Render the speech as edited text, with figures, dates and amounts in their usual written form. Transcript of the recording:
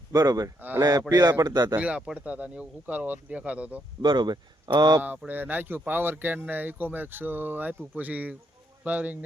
બરોબર. અને પીળા પડતા હતા. પીળા પડતા હતા ને એવું હુકારો દેખાતો હતો. આપણે નાખ્યું પાવર can ને ઇકોમેક્સ આપ્યું, પછી ફ્લાવરિંગ.